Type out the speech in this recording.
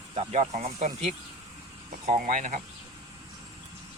จับยอดของลำต้นพริก ประคองไว้นะครับ